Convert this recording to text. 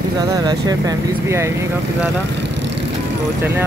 ज़्यादा रश है, फैमिलीज़ भी आई हुई हैं काफ़ी ज़्यादा। तो चलें।